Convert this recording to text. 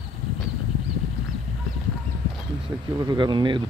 Isso aqui eu vou jogar no meio do